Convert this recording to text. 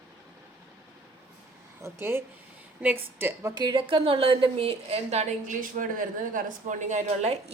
Okay, next, അപ്പോൾ കിഴക്കെന്നുള്ളതിന്റെ എന്താണ് English word വരുന്നത്? കറസ്പോണ്ടിങ് ആയിട്ടുള്ള.